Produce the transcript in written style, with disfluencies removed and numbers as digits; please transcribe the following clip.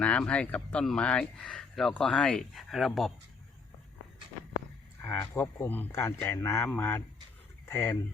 น้ำให้กับต้นไม้ เราก็ให้ระบบ ควบคุมการจ่ายน้ำมา แทน